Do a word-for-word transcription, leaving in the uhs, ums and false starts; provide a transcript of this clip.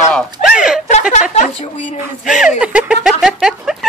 Put your wiener in his face.